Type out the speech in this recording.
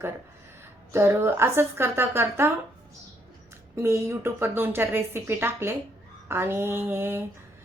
कर. तर असंच करता करता मी यूट्यूबवर दोन चार रेसिपी टाकले आणि.